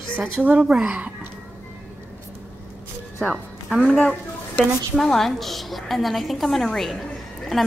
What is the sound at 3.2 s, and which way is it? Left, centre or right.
A woman's voice, centre.